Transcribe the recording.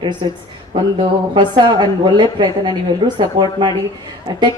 So it's ಒಂದು ಹೊಸ and ಒಳ್ಳೆ ಪ್ರಯತ್ನ. ನೀವೆಲ್ಲರೂ ಸಪೋರ್ಟ್ ಮಾಡಿ. ಟೆಕ್.